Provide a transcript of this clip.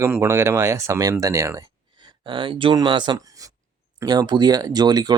ഗുണകരമായ സമയം തന്നെയാണ്. ജൂൺ മാസം പുതിയ ജോലിക്കുള്ള.